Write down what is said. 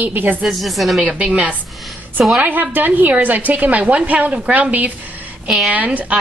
Because this is just going to make a big mess. So what I have done here is I've taken my 1 pound of ground beef and